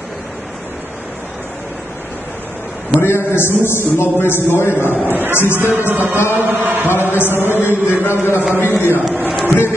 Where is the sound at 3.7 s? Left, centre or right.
Left.